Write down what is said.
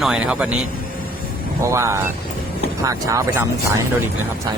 หน่อยนะครับวันนี้ เพราะว่า ภาคเช้าไปทำสายไฮดรอลิกนะครับสาย